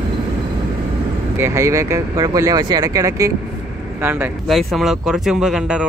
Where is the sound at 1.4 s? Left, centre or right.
Centre.